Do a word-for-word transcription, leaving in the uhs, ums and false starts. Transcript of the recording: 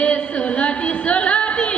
सोलटी सोलटी।